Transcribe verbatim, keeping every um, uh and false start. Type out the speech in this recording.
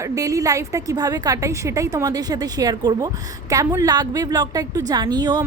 Daily লাইফটা কীভাবে কাটাই সেটাই তোমাদের সাথে শেয়ার করব। কেমন লাগবে ব্লগটা একটু জানিও।